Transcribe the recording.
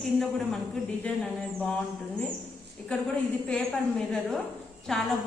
కింద కూడా మనకు డిజైన్ అనేది బాగుంటుంది. ఇక్కడ కూడా ఇది పేపర్ మిర్రర్ చాలా.